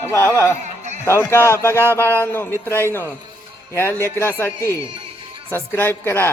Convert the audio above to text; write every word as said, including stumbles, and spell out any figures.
वा वा, तवका बघा बाळांनो, मित्रांनो, या लेकरासाठी सबस्क्राईब करा.